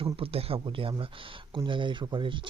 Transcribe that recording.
এখন পর দেখাবো যে আমরা কোন জায়গায় সুপারির।